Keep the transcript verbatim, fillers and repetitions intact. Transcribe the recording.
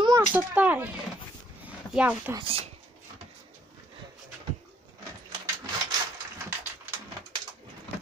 Frumoasă tare! Ia uitați!